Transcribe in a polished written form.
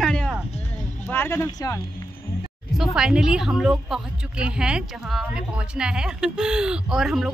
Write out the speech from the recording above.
So finally हम लोग पहुंच चुके हैं जहां हमें पहुंचना है और हम लोग।